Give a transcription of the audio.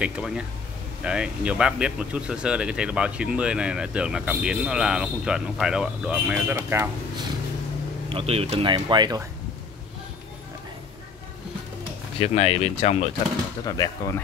Kịch các bác nhé. Đấy, nhiều bác biết một chút sơ sơ để cái thấy nó báo 90 này lại tưởng là cảm biến nó là nó không chuẩn, không phải đâu ạ. Độ ẩm này rất là cao. Nó tùy vào từng ngày em quay thôi. Chiếc này bên trong nội thất rất là đẹp các bác này.